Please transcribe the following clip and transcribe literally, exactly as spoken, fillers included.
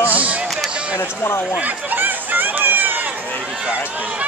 And it's one on one. eighty-five.